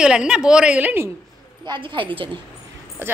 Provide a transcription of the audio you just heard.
ହେଇଗଲାଣି ନା, ବୋର୍ ହେଇଗଲେଣି, ଆଜି ଖାଇ ଦେଇଛନ୍ତି।